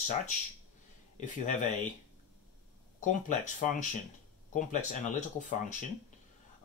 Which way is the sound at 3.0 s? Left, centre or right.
Centre.